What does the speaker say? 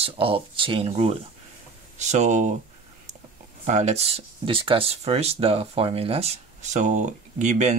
Of chain rule. So let's discuss first the formulas. So given